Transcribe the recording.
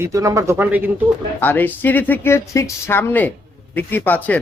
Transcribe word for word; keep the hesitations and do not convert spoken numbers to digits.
দ্বিতীয় নাম্বার দোকানটা কিন্তু। আর এই সিঁড়ি থেকে ঠিক সামনে দেখতেই পাচ্ছেন।